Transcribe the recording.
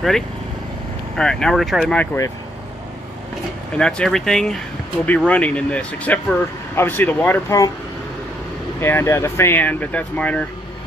Ready? All right, now we're going to try the microwave. And that's everything will be running in this, except for obviously the water pump and the fan, but that's minor.